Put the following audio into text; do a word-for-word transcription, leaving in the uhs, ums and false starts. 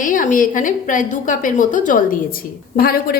আমি এখানে প্রায় দু কাপের মতো জল দিয়েছি। ভালো করে।